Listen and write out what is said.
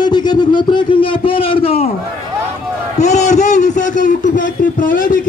ప్రైవేటీకరణకు వ్యతిరేకంగా పోరాడదాం, పోరాడదాం. విశాఖ ఉక్కు ఫ్యాక్టరీ ప్రైవేటీకరణ.